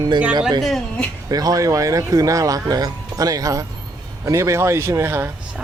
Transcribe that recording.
หนึ่งนะ อย่างละหนึ่ง ไปห้อยไว้นะคือน่ารักนะอันไหนคะ อันนี้ไปห้อยใช่ไหมคะ